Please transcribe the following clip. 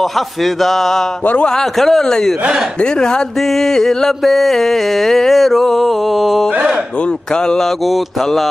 Xafidaa. War waxaa kaloo la yidhi, dhir haddii la beero dhulka lagu.